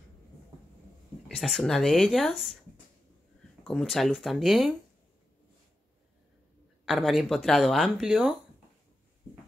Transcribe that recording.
Esta es una de ellas, con mucha luz también. Armario empotrado amplio.